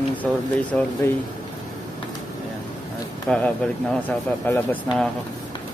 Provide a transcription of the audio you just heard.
Survey. Ayan. At pabalik na ako sa palabas na ako.